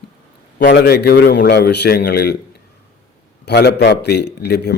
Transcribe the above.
വളരെ ഗൗരവമുള്ള വിഷയങ്ങളിൽ ഫലപ്രാപ്തി.